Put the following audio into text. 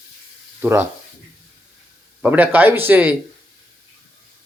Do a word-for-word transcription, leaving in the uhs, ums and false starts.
तुरा बाबड्या, काय विषय?